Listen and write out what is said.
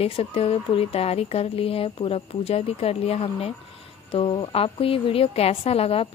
देख सकते हो पूरी तैयारी कर ली है, पूरा पूजा भी कर लिया हमने। तो आपको ये वीडियो कैसा लगा?